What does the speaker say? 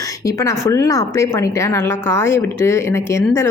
இப்போ நான் ஃபுல்லாக அப்ளை பண்ணிட்டேன். நல்லா காய விட்டு எனக்கு எந்த